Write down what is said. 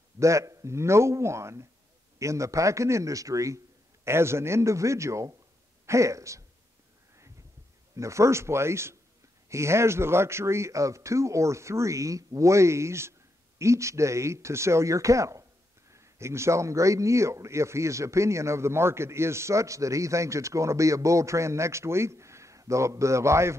that no one in the packing industry as an individual has. In the first place, he has the luxury of 2 or 3 ways each day to sell your cattle. He can sell them grade and yield. If his opinion of the market is such that he thinks it's going to be a bull trend next week, the live